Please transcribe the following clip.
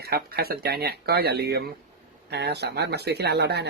ครับใครสนใจเนี่ยก็อย่าลืม สามารถมาซื้อที่ร้านเราได้นะ